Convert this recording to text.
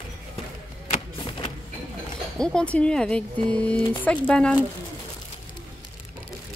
On continue avec des sacs bananes.